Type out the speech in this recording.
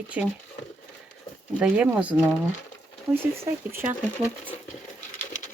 Даємо знову. Ось і все, дівчата, хлопці.